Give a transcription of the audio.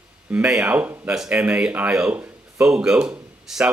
Maiao, that's Maio, Fogo, São.